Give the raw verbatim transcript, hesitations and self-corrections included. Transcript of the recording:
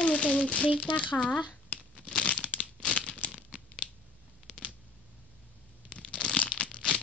มีเป็นพริกนะคะ